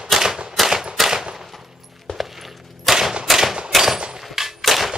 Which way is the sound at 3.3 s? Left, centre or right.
Centre.